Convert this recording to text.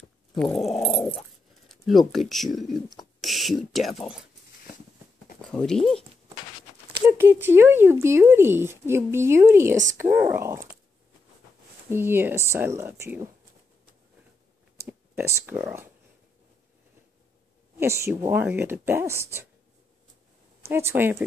Oh, look at you, you cute devil. Cody, look at you, you beauty. You beauteous girl. Yes, I love you. Best girl. Yes, you are. You're the best. That's why everybody.